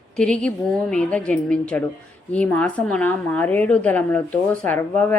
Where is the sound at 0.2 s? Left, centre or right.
Centre.